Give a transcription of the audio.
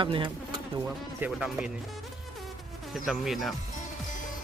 ครับนี่ครับดูครับเสียบกับดำมีดนี่ เสียบดำมีดนะครับ